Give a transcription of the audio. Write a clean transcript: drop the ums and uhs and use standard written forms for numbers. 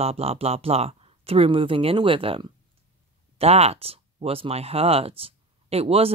blah, blah, blah, blah, through moving in with him. That was my hurt. It wasn't.